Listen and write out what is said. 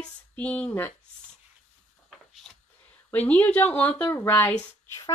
Be nice. When you don't want the rice, try.